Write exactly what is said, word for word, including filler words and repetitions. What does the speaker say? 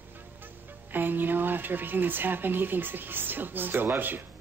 And, you know, after everything that's happened, he thinks that he still loves Still loves you.